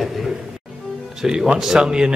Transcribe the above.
So you want to tell me your